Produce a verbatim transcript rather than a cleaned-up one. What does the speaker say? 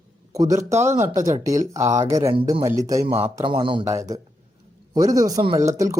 കുതിർത്താതെ നട്ട ചട്ടിയിൽ ആകെ രണ്ട് മല്ലിത്തൈ മാത്രമാണ് ഉണ്ടായത്. ഒരു ദിവസം വെള്ളത്തിൽ.